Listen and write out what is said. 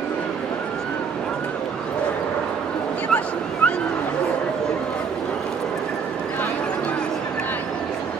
Где ваши?